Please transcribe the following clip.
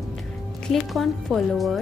Click on followers.